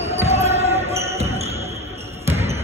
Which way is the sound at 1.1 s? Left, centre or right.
Centre.